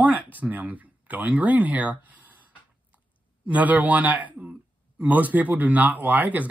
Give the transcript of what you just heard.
Hornet, going green here. Another one most people do not like. It's